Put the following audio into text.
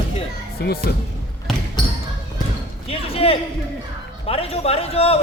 Smooth. 뒤에 조심. 말해줘, 말해줘.